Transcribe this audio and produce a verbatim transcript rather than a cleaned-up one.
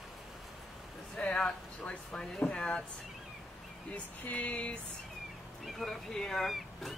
This hat, she likes to find any hats. These keys you put up here.